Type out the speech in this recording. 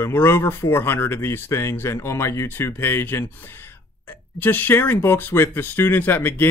And we're over 400 of these things and on my YouTube page, and just sharing books with the students at McGinn.